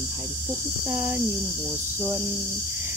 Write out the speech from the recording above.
Hạnh phúc ta như mùa xuân.